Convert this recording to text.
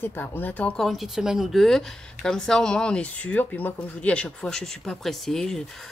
Sais pas, on attend encore une petite semaine ou deux, comme ça au moins on est sûr. Puis moi, comme je vous dis, à chaque fois, je suis pas pressée.